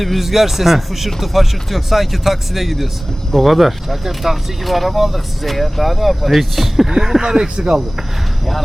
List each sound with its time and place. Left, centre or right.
0.0 s speech: centre
6.9 s speech: centre